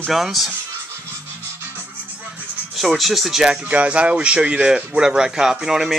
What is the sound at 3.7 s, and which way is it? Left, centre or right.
Speech, right.